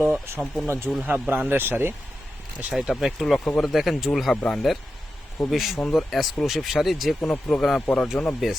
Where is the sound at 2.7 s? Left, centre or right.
Centre.